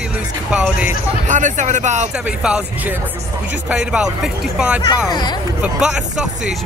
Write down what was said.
Lewis Capaldi. Hannah's having about 70,000 chips. We just paid about £55 for butter sausage.